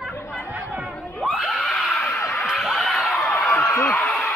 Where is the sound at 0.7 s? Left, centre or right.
Centre.